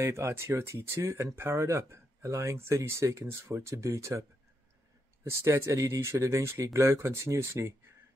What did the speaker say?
iTero T2 and power it up, allowing 30 seconds for it to boot up. The stat LED should eventually glow continuously.